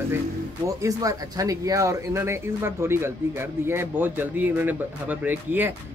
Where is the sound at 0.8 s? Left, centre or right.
Right.